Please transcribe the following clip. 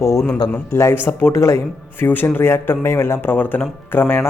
പോകുന്നുണ്ടെന്നും life സപ്പോർട്ടുകളെയും fusion റിയാക്ടറിന്റെയും എല്ലാം പ്രവർത്തനം ക്രമേണ